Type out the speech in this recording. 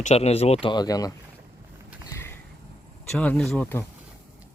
Czarne złoto, Adriana. Czarne złoto.